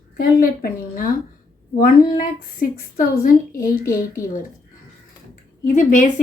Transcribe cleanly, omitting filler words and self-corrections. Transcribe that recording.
Calculate பண்ணிங்கன்னா 1,06,880 வருது. இது பேசிக்.